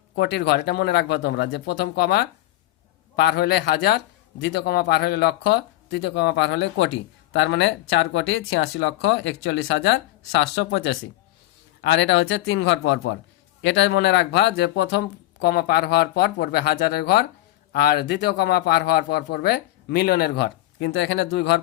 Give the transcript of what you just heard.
কোটির ঘর। এটা মনে রাখবা তোমরা যে প্রথম কমা পার হলে হাজার, দ্বিতীয় কমা পার হলে লক্ষ, তৃতীয় কমা পার হলে কোটি। তার মানে 4,86,41,785। আর এটা হচ্ছে তিন ঘর পর পর। এটাই মনে রাখবা যে প্রথম কমা পার হওয়ার পর পড়বে হাজারের ঘর, আর দ্বিতীয় কমা পার হওয়ার পর পড়বে মিলিয়নের ঘর। কিন্তু এখানে দুই ঘর।